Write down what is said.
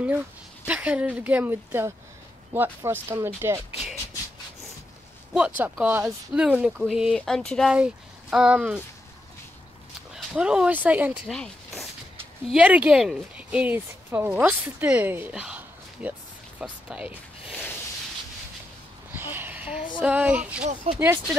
Back at it again with the white frost on the deck. What's up guys, Little Nickel here, and today, what do I always say, and today? Yet again, it is frosty. Yes, frosty. So, yesterday